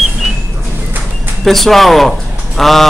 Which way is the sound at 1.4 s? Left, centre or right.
Centre.